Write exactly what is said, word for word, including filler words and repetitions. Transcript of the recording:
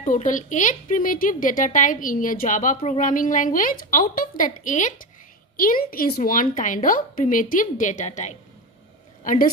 Total eight primitive data type in your Java programming language. Out of that eight, int is one kind of primitive data type. Understood?